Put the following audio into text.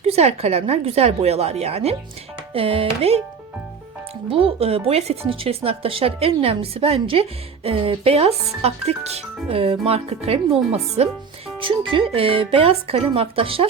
Güzel kalemler, güzel boyalar yani. Ve bu boya setinin içerisinde arkadaşlar en önemlisi bence beyaz akrilik marker kalemin olması. Çünkü beyaz kalem arkadaşlar.